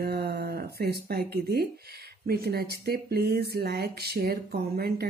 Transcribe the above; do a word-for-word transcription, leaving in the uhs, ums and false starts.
Face pack ఇది. మీకు నచ్చితే please like, share, comment.